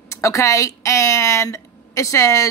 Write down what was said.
Okay, and it says,